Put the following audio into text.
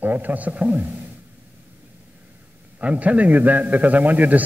Or toss a coin. I'm telling you that because I want you to